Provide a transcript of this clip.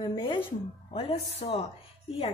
Não é mesmo? Olha só. E